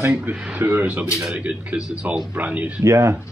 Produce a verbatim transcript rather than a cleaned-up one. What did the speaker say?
I think the tours will be very good because it's all brand new. Yeah.